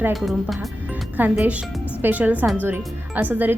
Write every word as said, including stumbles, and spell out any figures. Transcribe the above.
Try करून पहा. Khandesh special सांजोरी असं जरी.